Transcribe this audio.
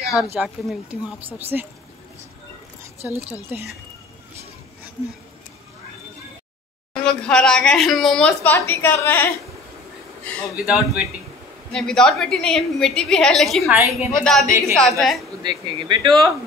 घर जाके मिलती हूँ आप सबसे। चलो चलते हैं। हम लोग घर आ गए हैं, मोमोज पार्टी कर रहे हैं। और विदाउट बेटी। नहीं, विदाउट बेटी नहीं है, बेटी भी है लेकिन वो दादी के साथ है। वो देखेगी बेटू।